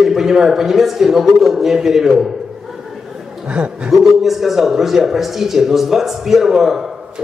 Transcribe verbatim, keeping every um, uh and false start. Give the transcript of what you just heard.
Не понимаю по-немецки, но Google мне перевел. Google мне сказал: друзья, простите, но с двадцать первого.